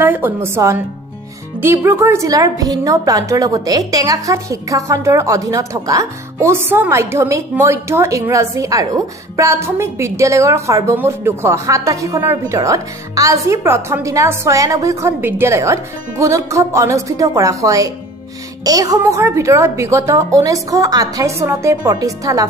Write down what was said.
উন্মোচন। ডিব্ৰুগড় জিলাৰ ভিন্ন প্ৰান্তৰ লগতে টেঙাখাত শিক্ষাখণ্ডৰ অধীনত থকা উচ্চ মাধ্যমিক, মধ্য ইংৰাজী আৰু প্ৰাথমিক বিদ্যালয়ৰ সৰ্বমুঠ 287খনৰ ভিতৰত আজি প্ৰথম দিনা 96খন বিদ্যালয়ত গুণোৎসৱ অনুষ্ঠিত কৰা হয়। এইসমূহৰ ভিতৰত বিগত 1928 চনতে প্ৰতিষ্ঠা লাভ।